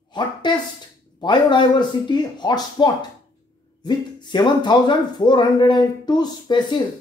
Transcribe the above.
Hottest biodiversity hotspot with 7,402 species.